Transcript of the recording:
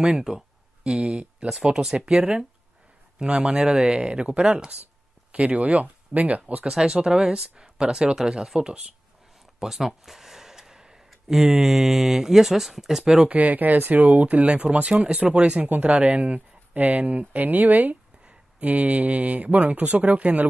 Momento y las fotos se pierden, no hay manera de recuperarlas. ¿Qué digo yo? Venga, os casáis otra vez para hacer otra vez las fotos. Pues no. Y eso es. Espero que haya sido útil la información. Esto lo podéis encontrar en eBay. Y bueno, incluso creo que en